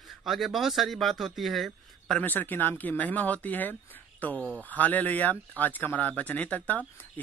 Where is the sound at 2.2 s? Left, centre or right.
Left.